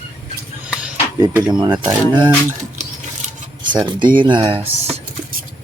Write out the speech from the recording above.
Bibili muna tayo ng sardinas.